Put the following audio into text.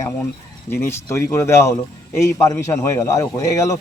এমন জিনিস তৈরি করে দেওয়া হলো, এই পারমিশন হয়ে গেল। আর হয়ে গেল।